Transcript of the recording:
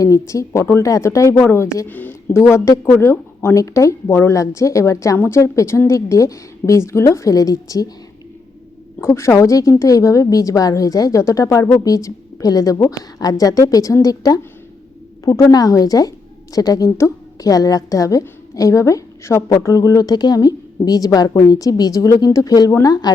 নিচ্ছি। পটলটা এতটাই বড় যে দু অর্ধেক করেও অনেকটাই বড় লাগছে। এবার চামচের পেছন দিক দিয়ে বীজগুলো ফেলে দিচ্ছি। খুব সহজেই কিন্তু এইভাবে বীজ বার হয়ে যায়। যতটা পারবো বীজ ফেলে দেবো, আর যাতে পেছন দিকটা ফুটো না হয়ে যায় সেটা কিন্তু খেয়াল রাখতে হবে। এইভাবে সব পটলগুলো থেকে আমি বীজ বার করে নিচ্ছি। বীজগুলো কিন্তু ফেলবো না। আর